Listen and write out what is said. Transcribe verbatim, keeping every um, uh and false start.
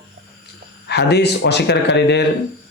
হাদিস অস্বীকারীদের।